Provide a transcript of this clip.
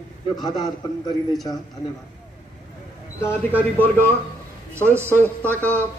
यो खादा अर्पण गरिँदैछ। धन्यवाद। अधिकारी वर्ग, सङ्घ संस्थाका।